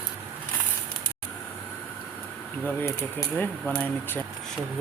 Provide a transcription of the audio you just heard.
এভাবে এক এক করে বানিয়ে নিচ্ছে সবগুলো।